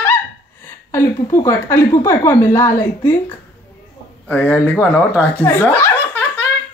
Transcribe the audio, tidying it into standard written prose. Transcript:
Alipupuka akiwa amelala, I think. Eh, alikuwa anaota akizaa.